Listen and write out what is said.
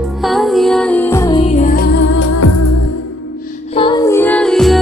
Ay, ay, ay, ay. Ay, ay.